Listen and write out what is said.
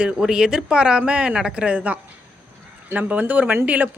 ஒரு எதிர்பாராமல் நடக்கிறது தான். நம்ம வந்து ஒரு வண்டியில்.